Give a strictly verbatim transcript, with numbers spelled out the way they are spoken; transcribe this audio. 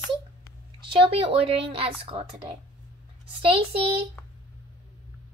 She'll be ordering at school today. Stacy!